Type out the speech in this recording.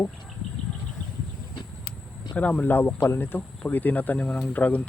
Kaya naman lawak pala nito pag itinatanim mo ng dragon.